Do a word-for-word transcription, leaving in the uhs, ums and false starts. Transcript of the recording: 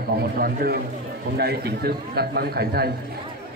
Có một đoạn đường hôm nay chính thức cắt băng khánh thành.